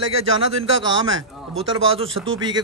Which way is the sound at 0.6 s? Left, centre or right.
Centre.